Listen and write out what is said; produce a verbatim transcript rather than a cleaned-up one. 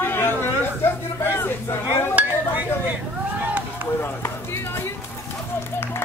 Just get a base hit. Just wait on it.